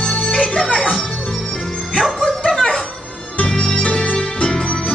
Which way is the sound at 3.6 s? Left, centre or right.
Left.